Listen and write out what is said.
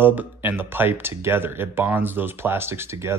and the pipe together. It bonds those plastics together.